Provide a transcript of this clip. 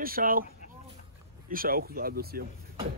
И шал. И шаух заодно съем.